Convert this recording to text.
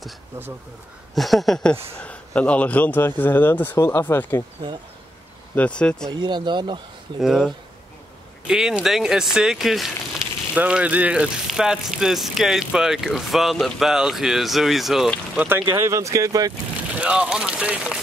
Dat is ook wel. En alle grondwerken zijn gedaan, het is gewoon afwerking. Ja. That's it. Maar hier en daar nog. Ja. Eén ding is zeker, dat wordt hier het vetste skatepark van België, sowieso. Wat denk jij van het skatepark? Ja, ongetwijfeld.